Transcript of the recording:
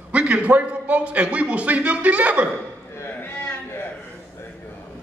We can pray for folks and we will see them delivered.